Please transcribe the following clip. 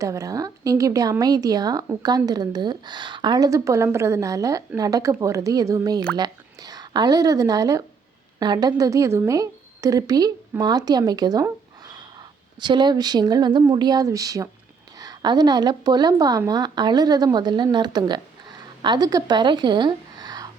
தவிர நீங்கள் இப்படி அமைதியாக உட்காந்துருந்து அழுது புலம்புறதுனால நடக்க போகிறது எதுவுமே இல்லை. அழுகிறதுனால நடந்தது எதுவுமே திருப்பி மாற்றி அமைக்கிறதும் சில விஷயங்கள் வந்து முடியாத விஷயம். அதனால் புலம்பாமல் அழுறதை முதல்ல நிறுத்துங்க. அதுக்கு பிறகு.